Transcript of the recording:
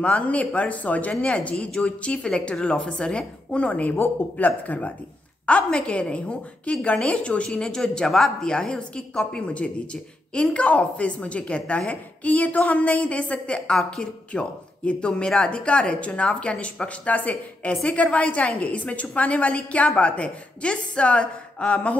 मांगने पर सौजन्या जी जो chief electoral officer हैं उन्होंने वो उपलब्ध करवा दी। अब मैं कह रही हूं कि गणेश जोशी ने जो जवाब दिया है उसकी कॉपी मुझे दीजिए। इनका ऑफिस मुझे कहता है कि ये तो हम नहीं दे सकते। आखिर क्यों? ये तो मेरा अधिकार है। चुनाव क्या निष्पक्षता से ऐसे करवाए जाएंगे? इसमें छुपाने वाली क्या बात है? जिस